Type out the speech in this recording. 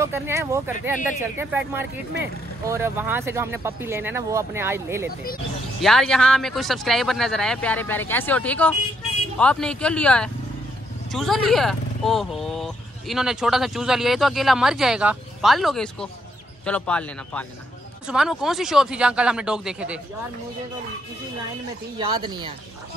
करने आए वो करते हैं, अंदर चलते हैं पेट मार्केट में और वहाँ से जो हमने पप्पी लेना है ना वो अपने आज ले लेते हैं। यार यहाँ हमें कुछ सब्सक्राइबर नजर आए प्यारे प्यारे, कैसे हो, ठीक हो? आपने क्या लिया है? चूजा लिया है? ओहो, इन्होंने छोटा सा चूजा लिया है, तो अकेला मर जाएगा। पाल लोगे इसको? चलो पाल लेना, पाल लेना। सुभान, वो कौन सी शॉप थी जहाँ कल हमने डॉग देखे थे? यार मुझे तो इसी लाइन में थी, याद नहीं है।